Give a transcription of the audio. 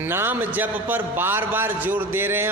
नाम जप पर बार बार जोर दे रहे हैं।